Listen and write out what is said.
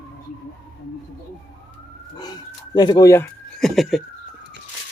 Yan si Kuya.